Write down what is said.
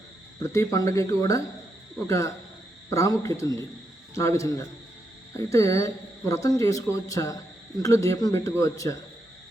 ప్రతి పండగకి కూడా ఒక ప్రాముఖ్యత ఉంది ఆ విధంగా. అయితే వ్రతం చేసుకోవచ్చా, ఇంట్లో దీపం పెట్టుకోవచ్చా?